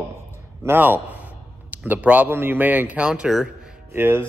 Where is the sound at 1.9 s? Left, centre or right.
Right.